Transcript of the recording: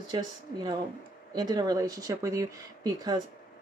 Just, you know, ended a relationship with you because